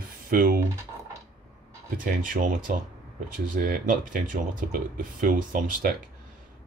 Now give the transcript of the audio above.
Full potentiometer, which is not the potentiometer, but the full thumbstick.